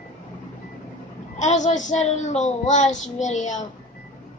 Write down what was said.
As I said in the last video,